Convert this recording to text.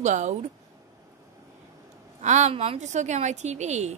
Load. I'm just looking at my TV.